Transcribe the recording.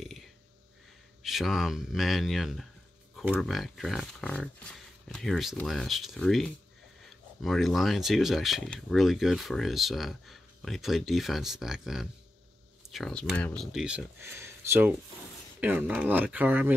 Sean Mannion quarterback draft card. And here's the last three. Marty Lyons, he was actually really good for his when he played defense back then. Charles Mann wasn't decent. So, you know, not a lot of card. I mean,